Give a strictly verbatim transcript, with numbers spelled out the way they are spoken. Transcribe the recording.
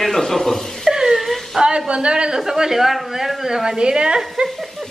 Los ojos. Ay, cuando abran los ojos le va a arder de una manera.